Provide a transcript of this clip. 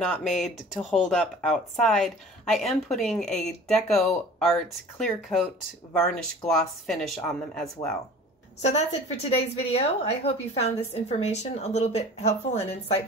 Not made to hold up outside. I am putting a DecoArt clear coat varnish gloss finish on them as well. So that's it for today's video. I hope you found this information a little bit helpful and insightful.